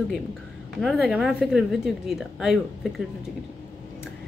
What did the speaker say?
Gaming. النهارده يا جماعة فكرة فيديو جديدة. أيوه، فكرة فيديو جديدة.